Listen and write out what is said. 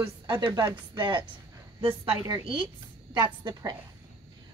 Those other bugs that the spider eats, that's the prey.